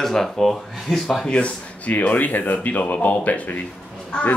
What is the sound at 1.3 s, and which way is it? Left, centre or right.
Speech, left.